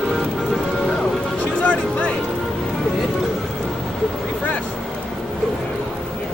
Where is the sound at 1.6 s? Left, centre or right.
Left.